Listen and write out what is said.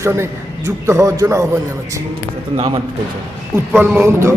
অনুষ্ঠানে যুক্ত হওয়ার জন্য আহ্বান জানাচ্ছি। নাম আর পরিচয়। উৎপল মহন্ত।